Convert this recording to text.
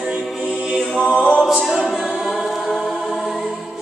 Carry me home tonight.